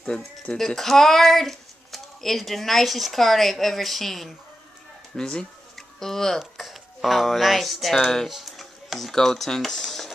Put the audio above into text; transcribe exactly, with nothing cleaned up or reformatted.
The, the, The, the card is the nicest card I've ever seen. Let me see. Look how Oh, that's nice that tight. is. These Gotenks.